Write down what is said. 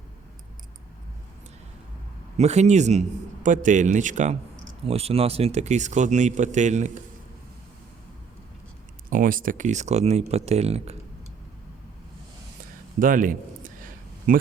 Механізм петельничка. Ось у нас він такий складний петельник. Ось такий складний петельник. Далі.